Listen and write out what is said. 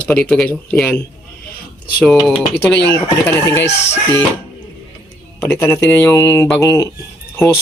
Pa dito guys, oh. Yan. So ito lang yung papalitan natin guys. Palitan natin yung bagong hose.